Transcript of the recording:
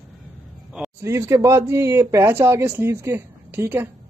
Sleeves के बाद जी ये पैच आ गए स्लीव्स के, ठीक है।